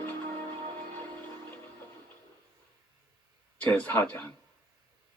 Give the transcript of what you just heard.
제4장.